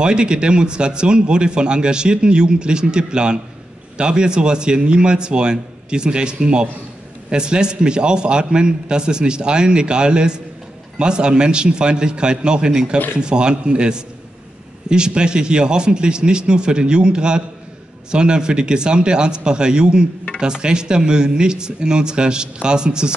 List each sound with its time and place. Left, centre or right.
0.0 s speech: right